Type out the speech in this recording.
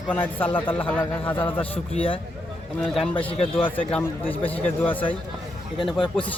বানাই দিচ্ছে আল্লাহ তাল্লাহ, আল্লাহর কাছে হাজার হাজার শুক্রিয়া। আমি গ্রামবাসীকে দোয়া চাই, গ্রাম দেশবাসীকে দোয়া চাই। এখানে প্রায় 25।